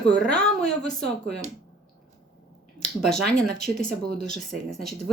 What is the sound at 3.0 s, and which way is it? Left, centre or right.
Speech, centre.